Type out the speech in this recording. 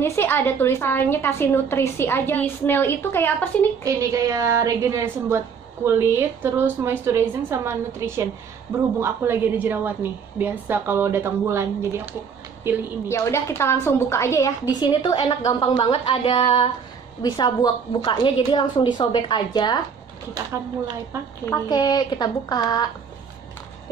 Ini sih ada tulisannya kasih nutrisi aja. Di snail itu kayak apa sih nih? Ini kayak regeneration buat kulit, terus moisturizing sama nutrition. Berhubung aku lagi ada jerawat nih, biasa kalau datang bulan, jadi aku pilih ini. Ya udah, kita langsung buka aja ya. Di sini tuh enak, gampang banget, ada bisa buat bukanya, jadi langsung disobek aja. Kita akan mulai pakai. Pakai, kita buka.